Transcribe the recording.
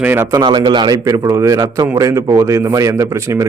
ரத்த நாளங்கள் அடைப்பு ஏற்படுவது, ரத்தம் உறைந்து போவது, இந்த மாதிரி எந்த பிரச்சனையும்.